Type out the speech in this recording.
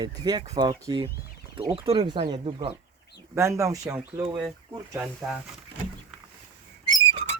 Dwie kwoki, u których za niedługo będą się kluły kurczęta.